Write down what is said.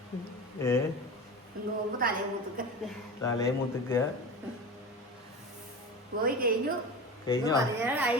ഏ? നോമ്പ് തലേ മൂത്തുക്ക. തലേ മുത്തിക്കുക. പോയി കഴിഞ്ഞു. കഴിഞ്ഞോ? 17ആയി.